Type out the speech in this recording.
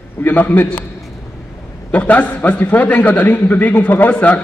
Und wir machen mit. Doch das, was die Vordenker der linken Bewegung voraussagten,